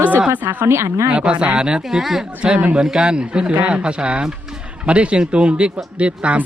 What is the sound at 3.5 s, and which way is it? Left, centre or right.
Speech, right.